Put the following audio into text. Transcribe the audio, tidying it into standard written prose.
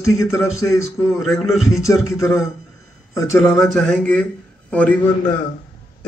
की तरफ से इसको रेगुलर फीचर की तरह चलाना चाहेंगे और इवन।